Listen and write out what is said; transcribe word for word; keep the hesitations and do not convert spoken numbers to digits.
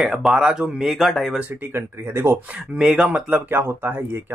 बारह जो mega diversity country है। देखो मेगा मतलब क्या होता है, ये क्या।